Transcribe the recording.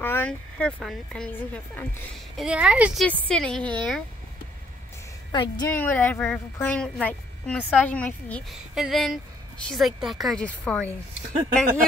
On her phone. I'm using her phone. And then I was just sitting here, like doing whatever, playing, like massaging my feet. And then she's like, that guy just farted. And he